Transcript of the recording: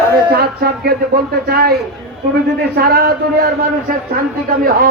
আমি সাদ সাহেবকে বলতে চাই, তুমি যদি সারা দুনিয়ার মানুষের শান্তিকামী হও।